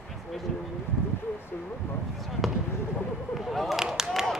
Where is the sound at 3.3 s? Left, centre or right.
Centre.